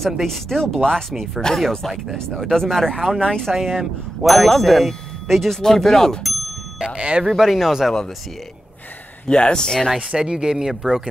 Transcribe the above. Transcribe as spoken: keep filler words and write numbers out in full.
They still blast me for videos like this, though. It doesn't matter how nice I am, what I, I love say, them. They just love you. Keep it up. Everybody knows I love the C eight. Yes. And I said you gave me a broken